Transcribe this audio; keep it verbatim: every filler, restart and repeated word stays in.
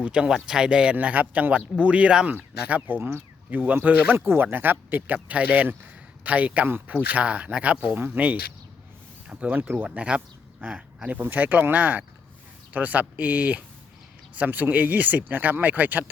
จังหวัดชายแดนนะครับ จังหวัดบุรีรัมย์นะครับ ผมอยู่อำเภอบ้านกวดนะครับ ติดกับชายแดนไทยกัมพูชานะครับ ผมนี่ อำเภอบ้านกรวดนะครับอ่าอันนี้ผมใช้กล้องหน้า โทรศัพท์ A Samsung เอ ยี่สิบ นะครับ ไม่ค่อยชัด